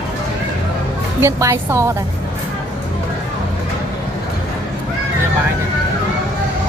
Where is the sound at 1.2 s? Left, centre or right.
Centre.